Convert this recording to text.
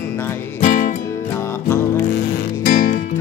Này là ai?